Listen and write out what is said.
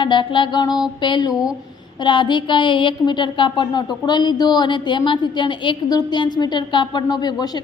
દાખલા ગણો. પહેલું, રાધિકાએ 1 મીટર કાપડનો ટુકડો લીધો અને તેમાંથી તેણે 1/2 મીટર કાપડનો ઉપયોગ.